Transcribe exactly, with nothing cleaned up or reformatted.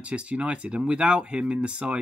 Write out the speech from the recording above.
Manchester United. And without him in the side,